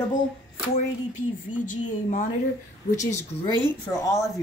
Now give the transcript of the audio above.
480p VGA monitor, which is great for all of your